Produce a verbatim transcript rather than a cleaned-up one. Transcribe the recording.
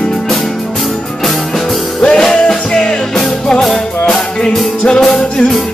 Well, it's getting to the point where I can't tell what to do.